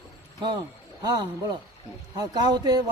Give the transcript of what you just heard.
हां हां, बोला. हा, का होते?